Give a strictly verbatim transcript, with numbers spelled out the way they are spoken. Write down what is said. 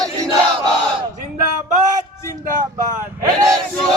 જિંદાબાદ, જિંદાબાદ.